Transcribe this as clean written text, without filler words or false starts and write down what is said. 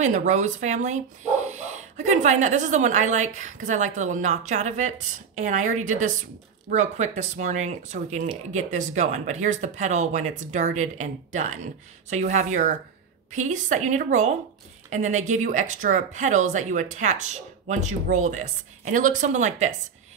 In the rose family. I couldn't find that. This is the one I like because I like the little notch out of it. And I already did this real quick this morning so we can get this going. But here's the petal when it's darted and done. So you have your piece that you need to roll, and then they give you extra petals that you attach once you roll this. And it looks something like this.